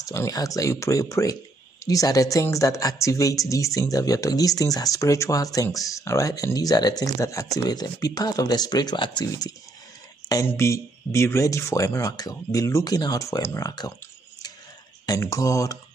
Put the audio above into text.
When we ask that you pray, pray. These are the things that activate these things that we are talking. These things are spiritual things, all right? And these are the things that activate them. Be part of the spiritual activity and be ready for a miracle. Be looking out for a miracle. And God